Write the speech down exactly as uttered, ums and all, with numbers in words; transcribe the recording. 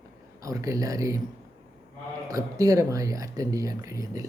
അവർക്കെല്ലാവരെയും തൃപ്തികരമായി അറ്റൻഡ് ചെയ്യാൻ കഴിയുന്നില്ല.